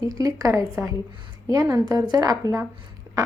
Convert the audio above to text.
Click करायचं आहे. यानंतर जर आपला